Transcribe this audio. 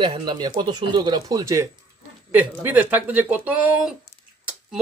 দেখেন না মিয়া কত সুন্দর করে ফুলছে। বিদেশ থাকতে যে কত।